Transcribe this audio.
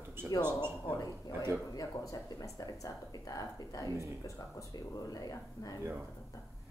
Joo, oli. Joo, ja konserttimestarit saattoi pitää just ykkös-kakkosviuluille ja näin. Mutta.